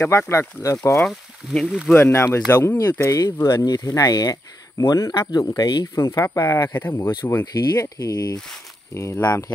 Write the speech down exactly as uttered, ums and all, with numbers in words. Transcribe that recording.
Các bác là có những cái vườn nào mà giống như cái vườn như thế này ấy, muốn áp dụng cái phương pháp khai thác mủ cao su bằng khí ấy, thì, thì làm theo.